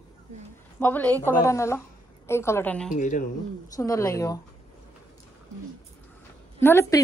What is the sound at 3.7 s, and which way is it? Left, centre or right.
Speech, centre.